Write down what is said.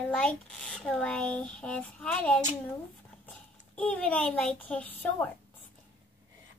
I like the way his head is moved. Even I like his shorts.